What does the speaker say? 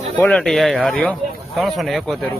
Quality આવી હારી હો. 371.